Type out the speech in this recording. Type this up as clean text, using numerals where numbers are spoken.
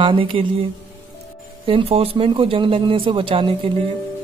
आने के लिए, रेनफोर्समेंट को जंग लगने से बचाने के लिए।